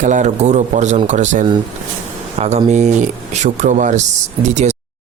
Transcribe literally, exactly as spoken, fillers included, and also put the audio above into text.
খেলার গৌরব অর্জন করেছেন। আগামী শুক্রবার দ্বিতীয়।